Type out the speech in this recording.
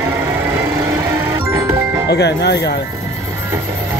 Okay, now you got it.